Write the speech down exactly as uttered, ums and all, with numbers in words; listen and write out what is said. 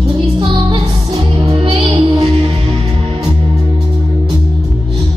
Please come and save me.